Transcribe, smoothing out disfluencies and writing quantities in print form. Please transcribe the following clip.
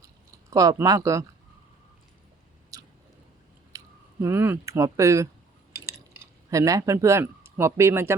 กรอบมากเลย หัวปลี เห็นไหมเพื่อนๆ หัวปลีมันจะ